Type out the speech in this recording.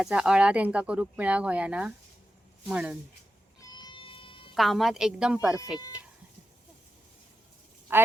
अळा तेंका करूक मेळाक होयाना म्हणून. कामात एकदम परफेक्ट.